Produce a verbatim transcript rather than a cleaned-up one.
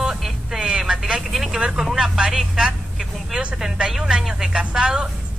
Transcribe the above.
Este material que tiene que ver con una pareja que cumplió setenta y un años de casado.